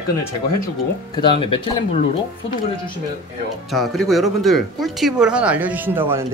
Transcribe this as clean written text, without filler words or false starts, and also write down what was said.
끈을 제거해주고 그 다음에 methylene blue로 소독을 해주시면 돼요. 자, 그리고 여러분들 꿀팁을 하나 알려주신다고 하는데.